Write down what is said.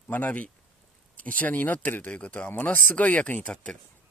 学び、一緒に祈ってるということは、ものすごい役に立ってる。